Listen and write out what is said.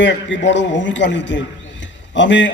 একটি বড় ভূমিকা নিতে। আমি।